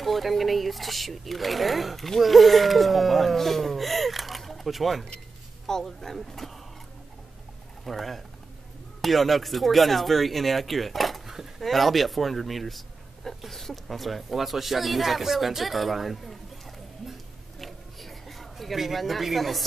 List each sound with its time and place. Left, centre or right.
0.0 s speech: centre
7.8 s speech: centre
17.6 s a sound: centre